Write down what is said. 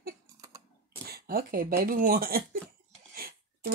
Okay, baby one.